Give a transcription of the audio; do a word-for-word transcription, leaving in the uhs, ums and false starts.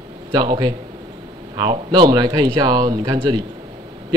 这样 OK。好，那我们来看一下哦，你看这里。